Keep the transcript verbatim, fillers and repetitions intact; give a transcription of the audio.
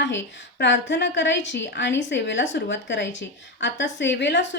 आहे. प्रार्थना करायची आणि सेवेला सुरुवात करायची. आता सेवेला.